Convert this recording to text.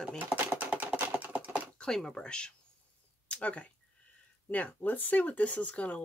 Let me clean my brush. Okay, now let's see what this is going to